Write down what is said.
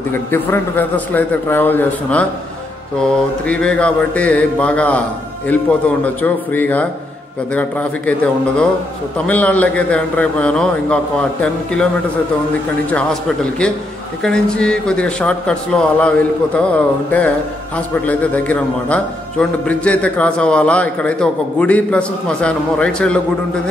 కొద్దిగా డిఫరెంట్ వెదర్స్లో అయితే ట్రావెల్ చేస్తున్నా. సో 3 వే కాబట్టి బాగా వెళ్ళిపోతూ ఉండొచ్చు ఫ్రీగా, పెద్దగా ట్రాఫిక్ అయితే ఉండదు. సో తమిళనాడులోకి అయితే ఎంటర్ అయిపోయాను. ఇంకొక 10 కిలోమీటర్స్ అయితే ఉంది ఇక్కడ నుంచి హాస్పిటల్కి. ఇక్కడ నుంచి కొద్దిగా షార్ట్ కట్స్లో అలా వెళ్ళిపోతూ ఉంటే హాస్పిటల్ అయితే దగ్గర అనమాట. చూడండి బ్రిడ్జ్ అయితే క్రాస్ అవ్వాలా. ఇక్కడైతే ఒక గుడి ప్లస్ శ్మశానము, రైట్ సైడ్లో గుడి ఉంటుంది.